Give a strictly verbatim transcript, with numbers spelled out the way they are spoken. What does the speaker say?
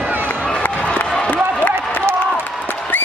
Hyvä Pekka!